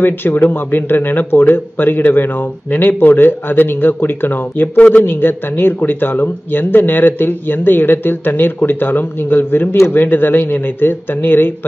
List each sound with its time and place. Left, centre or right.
0.0 s speech: left